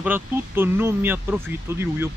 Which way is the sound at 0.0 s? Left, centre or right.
Centre.